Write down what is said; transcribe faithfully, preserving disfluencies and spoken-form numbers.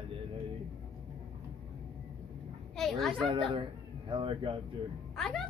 Hey, I Where's that other helicopter? I got.